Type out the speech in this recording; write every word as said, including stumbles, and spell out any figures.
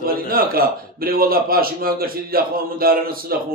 ناکا برێ وەڵا پاشی مانگەشی داخوا مندارە نەچ دەخۆن.